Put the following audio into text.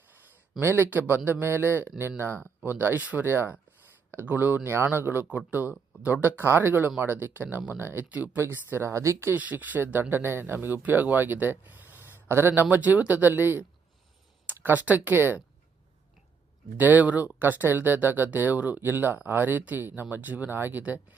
ಮೇಲಕ್ಕೆ ಬಂದ ಮೇಲೆ ನಿನ್ನ ಒಂದು ಐಶ್ವರ್ಯಗಳು, ಜ್ಞಾನಗಳು ಕೊಟ್ಟು ದೊಡ್ಡ ಕಾರ್ಯಗಳು ಮಾಡೋದಕ್ಕೆ ನಮ್ಮನ್ನು ಎತ್ತಿ ಉಪಯೋಗಿಸ್ತೀರ. ಅದಕ್ಕೆ ಶಿಕ್ಷೆ, ದಂಡನೆ ನಮಗೆ ಉಪಯೋಗವಾಗಿದೆ. ಆದರೆ ನಮ್ಮ ಜೀವಿತದಲ್ಲಿ ಕಷ್ಟಕ್ಕೆ ದೇವರು, ಕಷ್ಟ ಇಲ್ಲದೆ ಇದ್ದಾಗ ದೇವರು ಇಲ್ಲ. ಆ ರೀತಿ ನಮ್ಮ ಜೀವನ ಆಗಿದೆ.